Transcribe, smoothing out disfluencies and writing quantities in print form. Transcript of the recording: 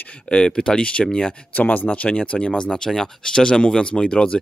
Pytaliście mnie, co ma znaczenie, co nie ma znaczenia. Szczerze mówiąc, moi drodzy,